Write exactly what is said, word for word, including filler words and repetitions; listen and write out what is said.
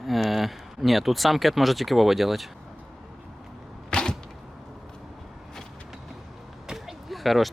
Е, ні, тут сам кет може тільки Вова делать. Хорош.